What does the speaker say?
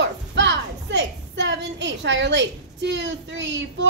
5, 6, 7, 8. Shy or late. 2, 3, 4.